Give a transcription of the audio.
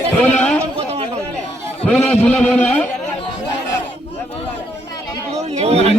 పోనా పోనా జిల్లా పోనా?